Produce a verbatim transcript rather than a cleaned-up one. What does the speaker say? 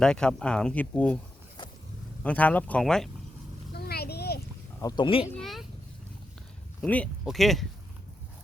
ได้ครับ อ่าน้องพีปู น้องทามรับของไว้ ตรงไหนดี เอาตรงนี้ ตรงนี้ โอเค